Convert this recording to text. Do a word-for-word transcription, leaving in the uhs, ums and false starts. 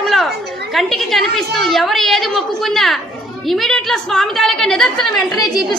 కంటికి కనిపిస్తూ ఎవరు ఏది మొక్కుకున్నా ఇమీడియట్ లో స్వామి తాలూకా నిదర్శనం వెంటనే చూపిస్తూ.